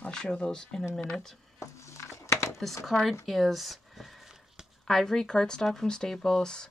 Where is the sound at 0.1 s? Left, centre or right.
Centre.